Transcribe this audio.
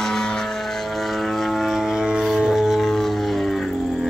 Sure.